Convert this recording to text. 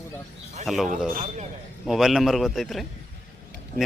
ಅಲ್ಲಿ ಹೋಗುದವ್ರಿ. Mobile number ಗೊತ್ತೈತ್ರಿ?